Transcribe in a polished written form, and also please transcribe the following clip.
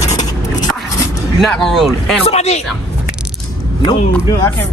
You're not gonna roll it. And somebody. Nope. Oh, no, I can't.